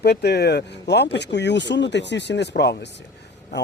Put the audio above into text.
Купити лампочку і усунути ці всі несправності.